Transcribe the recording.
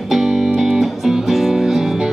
(no speech)